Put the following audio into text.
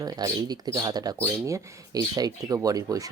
আর এই দিক থেকে হাতাটা করে নিয়ে এই সাইড থেকে বডির পজিশন।